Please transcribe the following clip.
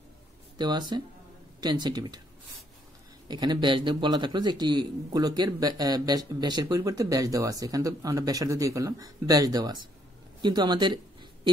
দেওয়া আছে 10 সেন্টিমিটার। এখানে ব্যাস বলা থাকলো যে একটি গোলকের ব্যাসের পরিবর্তে ব্যাস দেওয়া আছে। এখানে তো আমরা ব্যাসার্ধ দিয়ে করলাম, ব্যাস দেওয়া আছে, কিন্তু আমাদের এই